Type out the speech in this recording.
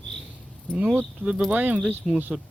Ну от, вибиваємо весь мусор.